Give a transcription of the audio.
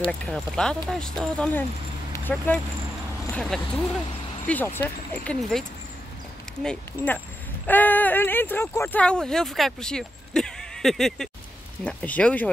Lekker wat later thuis dan hen. Dat is ook leuk. Dan ga ik lekker toeren. Wie zal het zeggen? Ik kan niet weten. Nee, nou. Een intro kort houden. Heel veel kijkplezier. Nou, sowieso.